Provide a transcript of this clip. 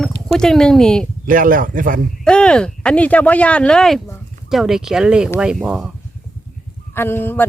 คุจังหนึงนี่ เรียนแล้วในฝัน เออ อันนี้เจ้าบ่ย่านเลย เจ้าได้เขียนเลขไว้บ่ อันบัด